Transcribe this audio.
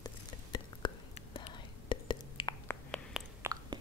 Good night.